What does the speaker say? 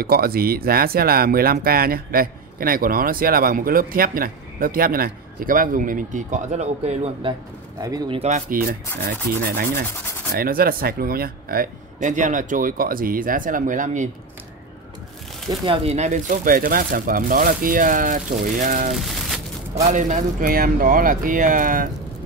Cọ dỉ giá sẽ là 15k nhá. Đây, cái này của nó sẽ là bằng một cái lớp thép như này, lớp thép như này thì các bác dùng để mình kỳ cọ rất là ok luôn. Đây, đấy, ví dụ như các bác kỳ này, đấy, kỳ này đánh như này, đấy, nó rất là sạch luôn các bác nhá. Đấy, lên cho em là chổi cọ dỉ giá sẽ là 15.000. Tiếp theo thì nay bên shop về cho bác sản phẩm đó là cái chổi, các bác lên mã giúp cho em đó là cái.